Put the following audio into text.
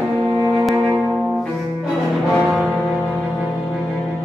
(no speech)